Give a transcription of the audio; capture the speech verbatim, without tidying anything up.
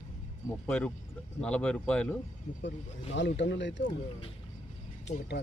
ముప్పై రూ నలభై రూపాయలు. ముప్పై రూపాయలు నాలుగు టన్నులు అయితే ఒక ఒక ట్రాక్.